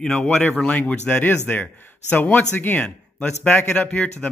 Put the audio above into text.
whatever language that is there. So once again, let's back it up here to the